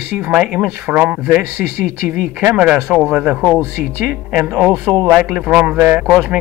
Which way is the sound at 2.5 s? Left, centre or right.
Right.